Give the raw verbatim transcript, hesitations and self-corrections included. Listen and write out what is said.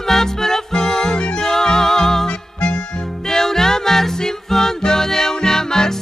Más profundo de una mar sin fondo, de una mar.